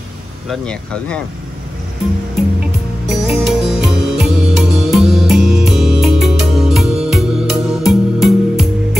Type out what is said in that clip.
Lên nhạc thử ha.